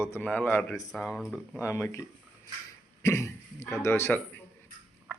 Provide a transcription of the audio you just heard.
పోతున్నా, ఆర్డర్ ఇస్తా ఉండు ఆమెకి. ఇంకా దోశ.